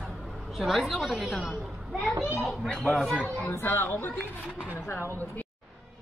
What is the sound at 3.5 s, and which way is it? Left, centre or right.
Speech, left.